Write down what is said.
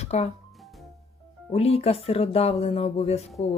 Олійка сиродавлена обов'язково.